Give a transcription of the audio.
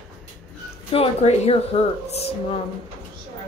I feel like right here hurts, Mom.